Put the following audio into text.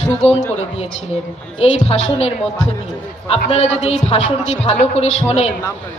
সুগম করে দিয়েছিলেন এই ভাষণের মধ্য দিয়ে। আপনারা যদি এই ভাষণটি ভালো করে শোনেন।